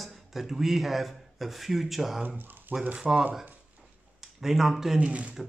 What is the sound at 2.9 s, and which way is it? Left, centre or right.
Speech, centre.